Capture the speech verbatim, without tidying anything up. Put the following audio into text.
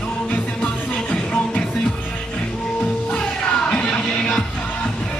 Ese manso perrón que se oye el pregón. Ella llega tarde.